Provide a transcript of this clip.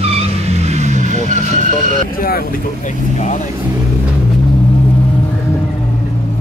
Precies wel, Ja, want ik wil echt gaan.